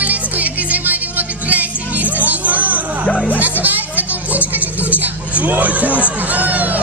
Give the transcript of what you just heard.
Хмельницького, який займає в Європі третє місце. Називається «Толкучка чи туча»?